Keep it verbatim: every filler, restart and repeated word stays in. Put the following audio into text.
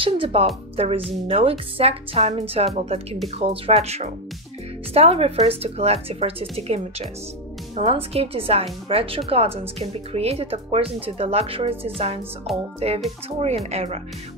Mentioned above, there is no exact time interval that can be called retro. Style refers to collective artistic images. In landscape design, retro gardens can be created according to the luxurious designs of the Victorian era.